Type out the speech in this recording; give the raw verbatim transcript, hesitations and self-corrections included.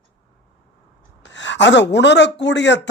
அதை உணரக்கூடிய.